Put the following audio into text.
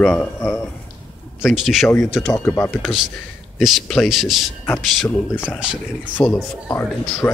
Things to show you, to talk about, because this place is absolutely fascinating, full of art and treasure.